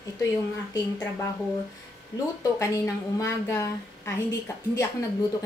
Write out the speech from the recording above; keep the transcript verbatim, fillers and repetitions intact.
Ito yung aking trabaho, luto kaninang umaga. Ah, hindi, hindi ako nagluto.